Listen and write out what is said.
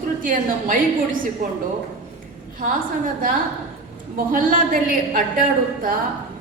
ಸಂಸ್ಕೃತಿಯನ್ನು ಮೈಗೂಡಿಸಿಕೊಂಡು ಹಾಸನದ ಮೊಹಲ್ಲಾದಲ್ಲಿ ಅಡ್ಡಾಡುತ್ತಾ.